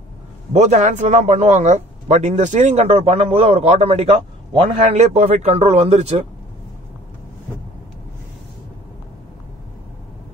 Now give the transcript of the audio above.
Both ஹேண்ட்ஸில் தான் பண்ணுவாங்க. But இந்த ஸ்டீரிங் கண்ட்ரோல் பண்ணும்போது அவருக்கு ஆட்டோமேட்டிக்காக ஒன் ஹேண்ட்லேயே பர்ஃபெக்ட் கண்ட்ரோல் வந்துருச்சு.